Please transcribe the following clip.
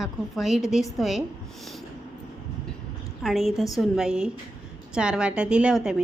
खूप वाईट दिसतोय. आणि इथं सुनबाई 4 वाट्या दिल्या होत्या मी.